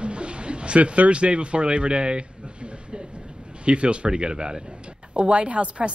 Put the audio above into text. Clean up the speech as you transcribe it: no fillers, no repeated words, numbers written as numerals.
So Thursday before Labor Day, he feels pretty good about it. White House press.